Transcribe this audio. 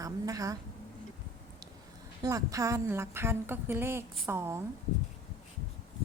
นะคะ หลักพัน หลักพันก็คือเลข 2